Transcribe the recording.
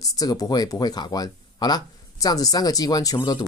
这个不会卡关。好了，这样子三个机关全部都堵。